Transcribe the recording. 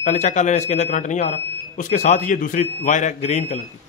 पहले चेक कर लेना, इसके अंदर करंट नहीं आ रहा। उसके साथ ये दूसरी वायर है ग्रीन कलर की।